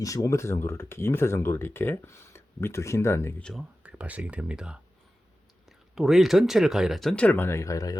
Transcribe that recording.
25m 정도로 이렇게 2m 정도로 이렇게 밑으로 휜다는 얘기죠. 발생이 됩니다. 또 레일 전체를 가열하, 전체를 만약에 가열하여.